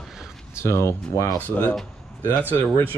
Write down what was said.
So, wow. So that's the original.